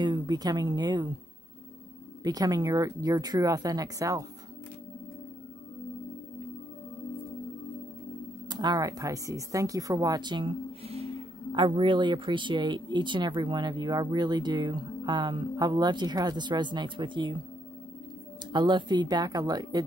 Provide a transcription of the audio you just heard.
Becoming new, becoming your true authentic self. All right, Pisces, thank you for watching. I really appreciate each and every one of you. I really do. I would love to hear how this resonates with you. I love feedback. I love it.